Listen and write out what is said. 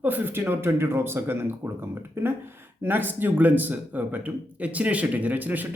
അപ്പോൾ 15 or 20 drops ഒക്കെ നിങ്ങൾക്ക് കൊടുക്കാൻ പറ്റും. പിന്നെ നെക്സ്റ്റ് ജുഗ്ലൻസ് പറ്റും. എച്ചിനേഷ്യ ടിഞ്ചർ.